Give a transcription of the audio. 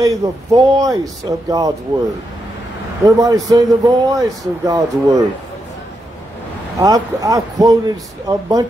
The voice of God's Word. Everybody say the voice of God's Word. I've quoted a bunch.